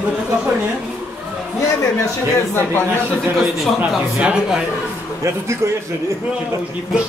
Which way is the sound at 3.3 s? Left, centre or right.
Centre.